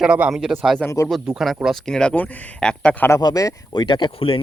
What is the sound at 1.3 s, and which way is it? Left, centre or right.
Speech, centre.